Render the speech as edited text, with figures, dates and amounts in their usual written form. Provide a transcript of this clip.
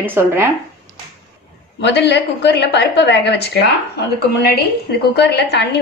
சொல்கிறேன். முதல்ல குக்கரில் பருப்பை வேக வச்சுக்கலாம். அதுக்கு முன்னாடி இந்த குக்கரில் தண்ணி